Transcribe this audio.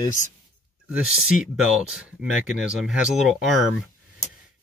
Is the seat belt mechanism has a little arm.